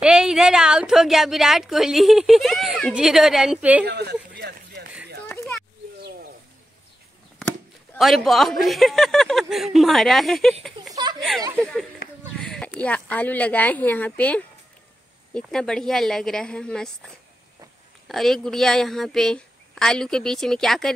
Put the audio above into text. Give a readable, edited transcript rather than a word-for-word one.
ए इधर आउट हो गया विराट कोहली 0 रन पे। अरे बाप रे मारा है। या आलू लगाए हैं यहाँ पे, इतना बढ़िया लग रहा है, मस्त। और एक गुड़िया यहाँ पे आलू के बीच में क्या कर।